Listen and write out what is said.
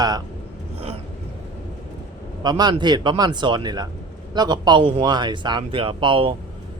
ประมาณเทศน์ประมาณสอนนี่ล่ะ ลาวก็เป่าหัวให้สามเทื่อ เป่า